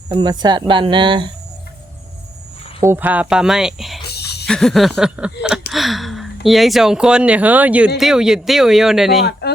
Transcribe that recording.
ธรรมชาติบ้านนา ภูผาป่าไม้ ยังสองคนเนี่ยเฮ้อยืดติ้วยืดติ้วอยู่เดี๋ยวนี้ กอดเ